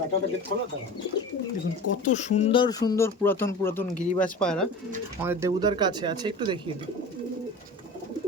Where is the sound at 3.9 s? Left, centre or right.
Left.